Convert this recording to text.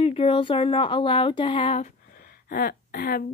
Girls are not allowed to have.